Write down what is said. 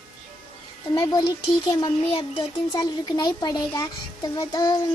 तो मैं बोली ठीक है मम्मी, अब 2-3 साल रुकना ही पड़ेगा। तो वो तो।